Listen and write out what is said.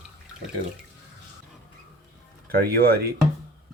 Cut ചെയ്തോ. കഴുകി വാരി.